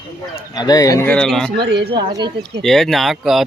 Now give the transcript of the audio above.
ಅದೇ ಹೆಣ್ಗರಲ್ವಾ? ಸುಮಾರು ಏಜು ಆಗೈತೆ ಅದಕ್ಕೆ. ಏಜ್ 4.